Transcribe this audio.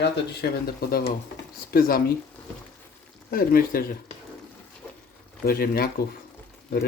Ja to dzisiaj będę podawał z pyzami. Też myślę, że do ziemniaków.